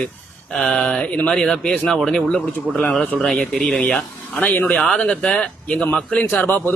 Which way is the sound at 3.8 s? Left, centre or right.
Left.